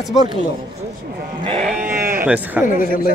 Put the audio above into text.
تبارك الله. الله يسخر.